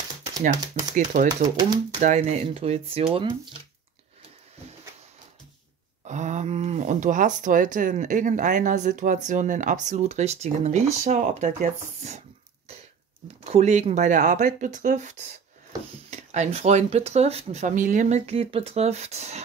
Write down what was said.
Ja, es geht heute um deine Intuition. Und du hast heute in irgendeiner Situation den absolut richtigen Riecher, ob das jetzt Kollegen bei der Arbeit betrifft, einen Freund betrifft, ein Familienmitglied betrifft.